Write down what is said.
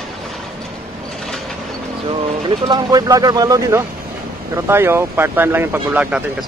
So, ganito lang ang buhay vlogger mga lodi, no? Pero tayo, part-time lang yung pag-vlog natin kasi.